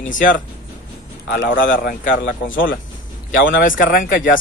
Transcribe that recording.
Iniciar a la hora de arrancar la consola. Ya una vez que arranca, ya.